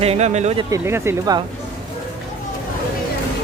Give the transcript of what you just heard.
ลงด้วยไม่รู้จะติดลิขสิทธิ์หรือเปล่า